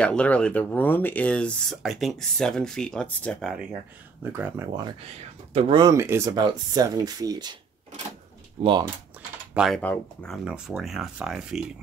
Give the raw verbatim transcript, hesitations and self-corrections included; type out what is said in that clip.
Yeah, literally, the room is, I think, seven feet. Let's step out of here. Let me grab my water. The room is about seven feet long by about, I don't know, four and a half, five feet.